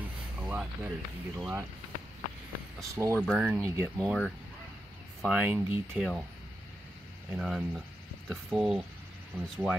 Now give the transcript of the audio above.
A lot better. You get a slower burn, you get more fine detail, and on the full, when it's wide.